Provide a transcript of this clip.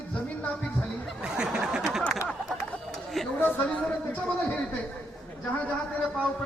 जमीन नापीक झाली. एवढं दलिंदर त्याच्याबद्दल हे येते. जहा जहा तेरे पाव.